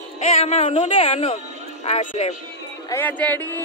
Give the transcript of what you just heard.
এই আমাৰ অনু দেই, অনু আছিলে। এয়া জেৰি।